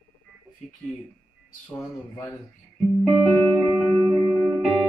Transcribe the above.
Fique soando várias.